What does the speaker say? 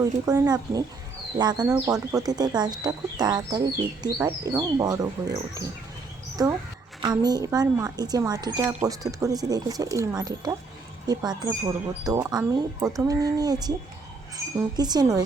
তৈরি করেন আপনি, লাগানোর পরবর্তীতে গাছটা খুব তাড়াতাড়ি বৃদ্ধি পায় এবং বড় হয়ে ওঠে। তো আমি এবার এই যে মাটিটা প্রস্তুত করেছি দেখেছো, এই মাটিটা এই পাত্রে ভরবো। তো আমি প্রথমে নিয়ে নিয়েছি কিচেন ওয়েস্ট।